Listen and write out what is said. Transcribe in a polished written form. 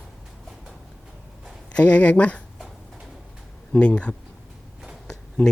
เอ็กเอ็กเอ็กไหม นิ่งครับ